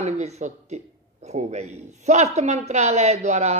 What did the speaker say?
हो गई। स्वास्थ्य मंत्रालय द्वारा।